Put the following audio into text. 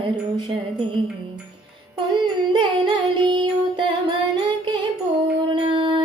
ಹರುಷದೆ. ಒಂದೆ ನಲಿಯುತ ಮನಕ್ಕೆ ಪೂರ್ಣ.